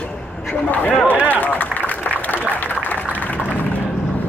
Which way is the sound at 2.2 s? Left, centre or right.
Left.